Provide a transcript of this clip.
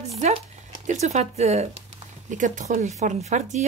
بزاف. درتو فهاد اللي كتدخل الفرن فردية.